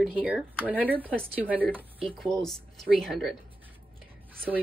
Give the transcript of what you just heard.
Here, 100 plus 200 equals 300. So we